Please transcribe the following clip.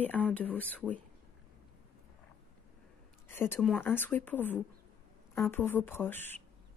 Un de vos souhaits. Faites au moins un souhait pour vous, un pour vos proches.